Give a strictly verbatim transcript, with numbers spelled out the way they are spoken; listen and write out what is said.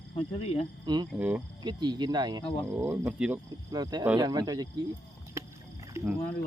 หอยเชอรี่อะ เออ ก็จีกินได้ไง เอาวะ โอ้ยบางทีเรา เราแต่ยันว่าเจ้าจะกี้ มาดู